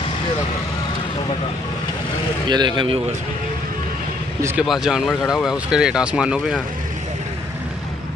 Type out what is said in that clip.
ये देखें व्यूअर्स, जिसके पास जानवर खड़ा हुआ है उसके रेट आसमानों पे हैं।